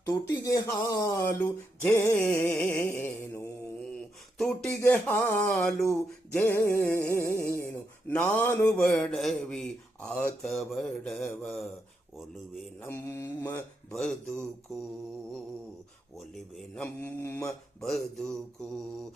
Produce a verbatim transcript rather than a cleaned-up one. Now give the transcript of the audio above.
ತುಟಿಗೆ ಹಾಲು ಜೇನು, ತುಟಿಗೆ ಹಾಲು ಜೇನು. ನಾನು ಬಡವಿ ಆತ ಬಡವ, ಒಲುವೆ ನಮ್ಮ ಬದುಕು, ಒಲಿವೆ ನಮ್ಮ ಬದುಕು.